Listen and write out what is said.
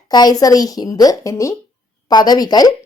Kaiser E Hind എന്നീ പദവികൾ.